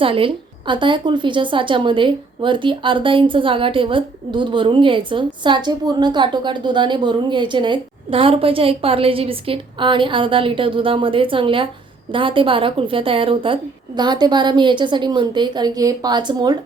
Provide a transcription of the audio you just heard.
चालेल. आता या कुल्फीच्या साच्यामध्ये वरती अर्धा इंच जागा ठेवत दूध भरून घ्यायचं. साचे पूर्ण काटोकाट दुधाने भरून घ्यायचे नाहीत. 10 रुपयाच्या एक पार्लेजी बिस्किट आणि अर्धा लिटर दुधामध्ये चांगल्या 10 ते 12 कुल्फ्या तयार होतात. 10 ते 12 मी ह्याच्यासाठी म्हणते कारण की हे 5 मोल्ड.